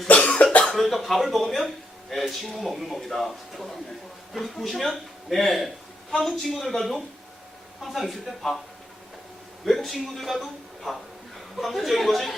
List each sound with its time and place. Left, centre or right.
0.1 s cough: left
0.7 s speech: centre
9.6 s speech: centre